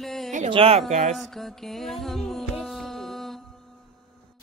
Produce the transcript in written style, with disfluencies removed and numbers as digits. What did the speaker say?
Good job, guys.